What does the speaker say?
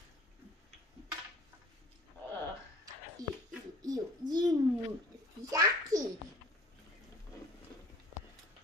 Ugh. Ew, ew, ew, ew. Yucky.